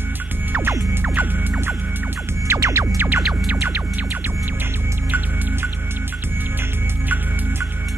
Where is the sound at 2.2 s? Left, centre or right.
Right.